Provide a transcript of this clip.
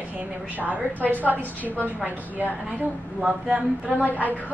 Came, they were shattered. So I just got these cheap ones from Ikea, and I don't love them, but I'm like, I could